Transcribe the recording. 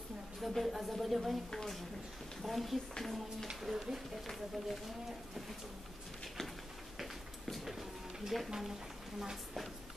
Заболевание кожи. Бронхит, пневмония, плеврит – это заболевание дыхательных путей. Билет номер 13.